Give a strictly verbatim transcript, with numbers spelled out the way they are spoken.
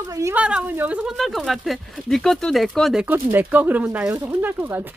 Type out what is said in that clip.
이 말하면 여기서 혼날 것 같아. 네 것도 내 거, 내 것도 내 거 그러면 나 여기서 혼날 것 같아.